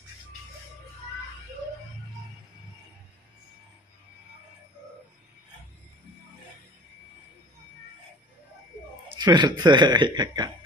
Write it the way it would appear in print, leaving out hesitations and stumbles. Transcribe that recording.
Kakak.